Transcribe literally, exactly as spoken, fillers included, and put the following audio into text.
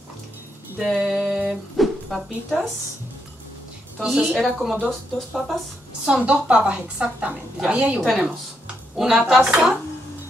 De papitas. Entonces Y era como dos, dos papas. Son dos papas exactamente. Ya, Ahí hay una. Tenemos una, una taza.